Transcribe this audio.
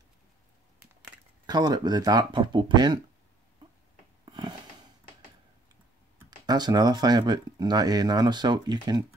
Colour it with the dark purple paint. That's another thing about Nanosilk, you can